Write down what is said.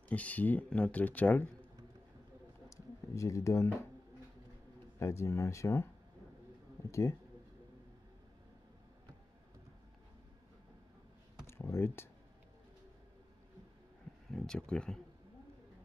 Ici, notre child, je lui donne la dimension. Ok. Wait. jQuery.